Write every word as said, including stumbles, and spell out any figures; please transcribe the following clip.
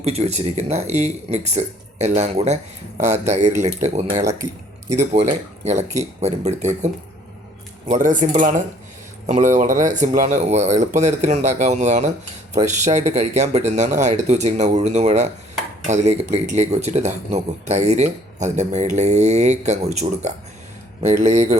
മൂപ്പിച്ച് വെച്ചിരിക്കുന്ന ഈ മിക്സ് എല്ലാം കൂടെ ആ തൈരിലിട്ട് ഒന്ന് ഇളക്കി, ഇതുപോലെ ഇളക്കി വരുമ്പോഴത്തേക്കും വളരെ സിമ്പിളാണ്. നമ്മൾ വളരെ സിമ്പിളാണ്, എളുപ്പ നേരത്തിലുണ്ടാക്കാവുന്നതാണ്, ഫ്രഷായിട്ട് കഴിക്കാൻ പറ്റുന്നതാണ്. ആ എടുത്ത് വെച്ചിരിക്കുന്ന ഉഴുന്നുവട അതിലേക്ക് പ്ലേറ്റിലേക്ക് വെച്ചിട്ട് ഇതാ നോക്കൂ, തൈര് അതിന്റെ മേളിലേക്ക് അങ്ങ് ഒഴിച്ചു കൊടുക്കുക. മേളിലേക്ക്.